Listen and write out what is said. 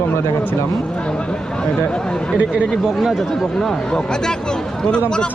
আমরা দেখাচ্ছিলাম। এটা এটা এটা কি বকনা যাচ্ছে? বকনা। কত দাম?